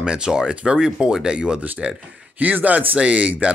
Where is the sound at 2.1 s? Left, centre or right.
Right.